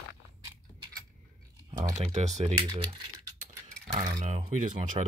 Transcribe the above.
I don't think that's it either. I don't know. We just gonna try to.